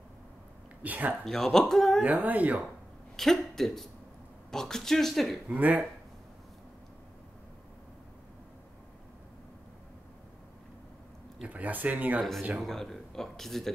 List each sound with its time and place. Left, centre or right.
0.8 s speech: right
1.2 s speech: centre
2.0 s speech: right
3.2 s speech: centre
5.5 s speech: right
11.4 s speech: right
12.6 s speech: centre